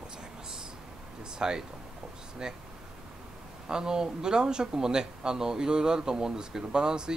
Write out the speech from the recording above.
ございます。で、サイドもこうですね。ブラウン色もね、いろいろあると思うんですけど、バランス。